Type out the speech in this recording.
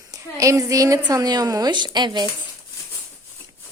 Emziğini tanıyormuş. Evet.